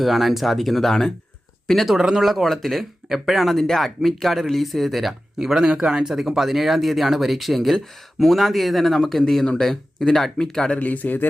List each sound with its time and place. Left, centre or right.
0.0 s speech: centre
1.9 s speech: centre
2.2 s speech: centre
10.8 s speech: left